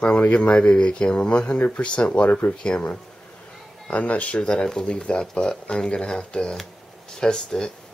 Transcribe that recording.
I want to give my baby a camera. 100% waterproof camera. I'm not sure that I believe that, but I'm going to have to test it.